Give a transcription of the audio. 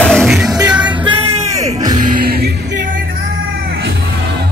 Gib mir ein B! Gib mir ein A!